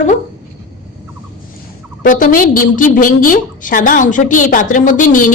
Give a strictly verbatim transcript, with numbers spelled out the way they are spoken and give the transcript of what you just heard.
প্রথমে ডিমটি ভেঙে সাদা অংশটি এই পাত্রের মধ্যে নিয়ে।